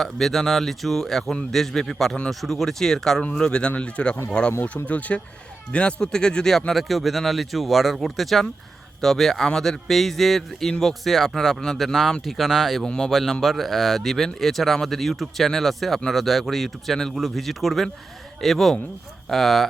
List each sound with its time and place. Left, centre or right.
0.0 s a man's voice: centre